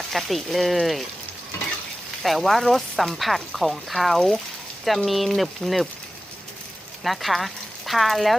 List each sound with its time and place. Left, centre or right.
0.1 s speech: centre
2.2 s speech: centre
7.0 s speech: centre